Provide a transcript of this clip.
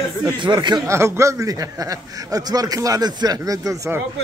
تبارك الله مليح، تبارك الله على السي أحمد وصافي.